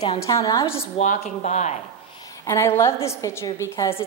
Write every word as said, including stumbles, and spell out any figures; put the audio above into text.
Downtown, and I was just walking by. And I love this picture because